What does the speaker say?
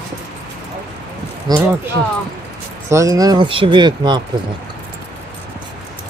Najlakše, sad je najlakše vidjeti napredak.